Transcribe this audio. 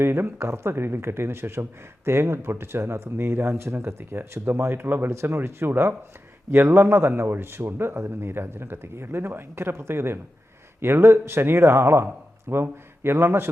കിഴിയിലും കറുത്ത കിഴിയിലും കെട്ടിയതിന് ശേഷം തേങ്ങ പൊട്ടിച്ച് അതിനകത്ത് നീരാഞ്ജനം കത്തിക്കുക. ശുദ്ധമായിട്ടുള്ള വെളിച്ചെണ്ണ ഒഴിച്ചുകൂടാ, എള്ളെണ്ണ തന്നെ ഒഴിച്ചുകൊണ്ട് അതിന് നീരാഞ്ജനം കത്തിക്കുക. എള്ളിന് ഭയങ്കര പ്രത്യേകതയാണ്. എള്ള് ശനിയുടെ ആളാണ്. അപ്പം എള്ളെണ്ണ.